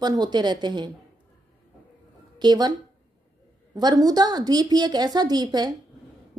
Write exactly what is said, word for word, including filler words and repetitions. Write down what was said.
होते रहते हैं। केवल बरमूदा द्वीप ही एक ऐसा द्वीप है।